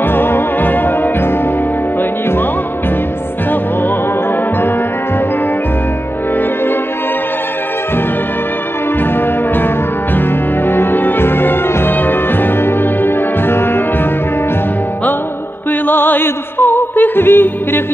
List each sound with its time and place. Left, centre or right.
0.1 s music: left
10.1 s music: left
15.9 s music: left